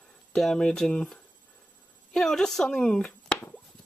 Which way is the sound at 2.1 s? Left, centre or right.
Centre.